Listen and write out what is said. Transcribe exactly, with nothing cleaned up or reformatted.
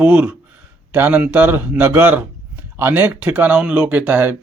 पूर, त्यानंतर नगर, अनेक ठिकाणाहून लोक येत आहे.